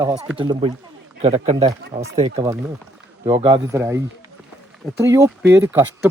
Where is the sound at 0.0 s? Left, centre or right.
Centre.